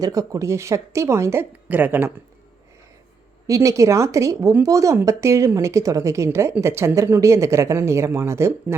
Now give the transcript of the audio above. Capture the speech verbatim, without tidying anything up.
இருக்கக்கூடிய சக்தி வாய்ந்த கிரகணம். இன்னைக்கு ராத்திரி ஒம்பது ஐம்பத்தேழு மணிக்கு தொடங்குகின்ற இந்த சந்திரனுடைய அந்த கிரகண நேரமானது.